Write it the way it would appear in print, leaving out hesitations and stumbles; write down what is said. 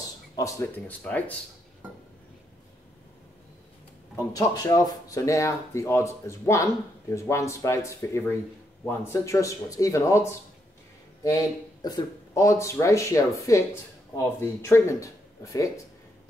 Of selecting a Speights on the top shelf, so now the odds is 1. There's one Speights for every one citrus, well, it's even odds. And if the odds ratio effect of the treatment effect